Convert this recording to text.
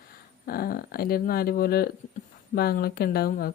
അതിന്റെ ഒരു നാല് പോലെ ഭാഗങ്ങളൊക്കെ ഉണ്ടാവും.